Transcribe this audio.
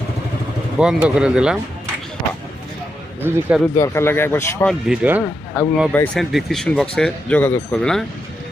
বন্ধ করে দিলাম। হ্যাঁ, যদি কারোর দরকার লাগে একবার শর্ট ভিডিও, হ্যাঁ, আপনার বাইক ডিসক্রিপশন বক্সে যোগাযোগ করবেন। হ্যাঁ।